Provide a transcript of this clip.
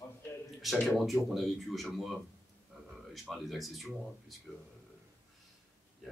Chaque aventure qu'on a vécue au Chamois, et je parle des accessions, hein, puisque il y